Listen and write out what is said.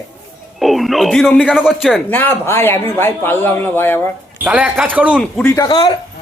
দিন অমনি কেন করছেন? না ভাই, আমি ভাই পারলাম না ভাই আমার। তাহলে এক কাজ করুন, 20 টাকার।